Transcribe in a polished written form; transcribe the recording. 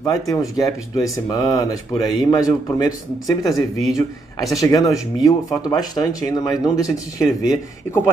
Vai ter uns gaps de 2 semanas por aí, mas eu prometo sempre trazer vídeo. A gente tá chegando aos 1000, falta bastante ainda, mas não deixa de se inscrever e compartilhar.